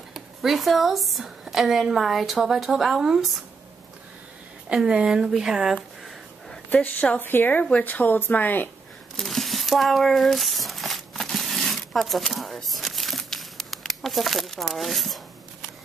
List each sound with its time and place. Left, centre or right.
0.1 s a woman's voice: centre
4.6 s speech: centre
6.7 s speech: left
9.2 s a sound: centre